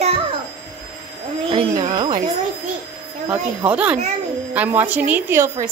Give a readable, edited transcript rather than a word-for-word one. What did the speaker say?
I know. Okay, hold on. I'm watching Ethiel for a